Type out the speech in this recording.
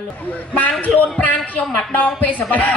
បានខ្លួនប្រានខ្ញុំម្ដងពេលសវឹង។